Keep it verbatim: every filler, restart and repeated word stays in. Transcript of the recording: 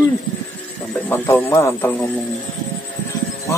Sampai mantal-mantal ngomongnya.